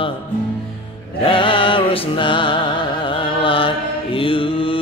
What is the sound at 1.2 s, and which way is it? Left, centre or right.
Music, centre.